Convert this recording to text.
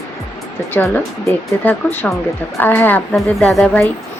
তো চলো দেখতে থাকো, সঙ্গে থাকো। আর হ্যাঁ, আপনাদের দাদাভাই।